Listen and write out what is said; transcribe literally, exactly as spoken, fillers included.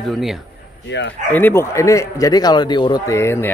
Dunia. Iya. Ini buk ini jadi kalau diurutin ya.